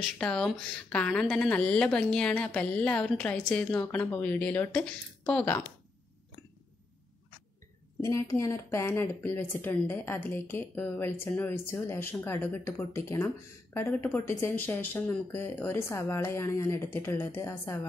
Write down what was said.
ഇഷ്ടമാവും. കാണാൻ തന്നെ നല്ല ഭംഗിയാണ്. അപ്പോൾ എല്ലാവരും ട്രൈ ചെയ്ത് നോക്കണം. അപ്പോൾ വീഡിയോയിലോട്ട് പോകാം. ഇതിനായിട്ട് ഞാനൊരു പാൻ അടുപ്പിൽ വെച്ചിട്ടുണ്ട്. അതിലേക്ക് വെളിച്ചെണ്ണ ഒഴിച്ചു. ലേശം കടുകിട്ട് പൊട്ടിക്കണം. കടുകിട്ട് പൊട്ടിച്ചതിന് ശേഷം നമുക്ക് ഒരു സവാളയാണ് ഞാൻ എടുത്തിട്ടുള്ളത്. ആ സവാള